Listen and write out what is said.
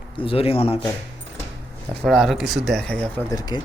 জরিমানা করে। তারপর আরও কিছু দেখাই আপনাদেরকে।